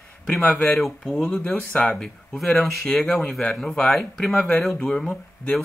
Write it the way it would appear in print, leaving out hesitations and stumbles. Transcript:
Primavera eu pulo, Deus sabe. O verão chega, o inverno vai. Primavera eu durmo, Deus.